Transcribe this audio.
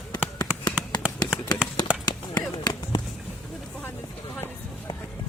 Буде поганий звук.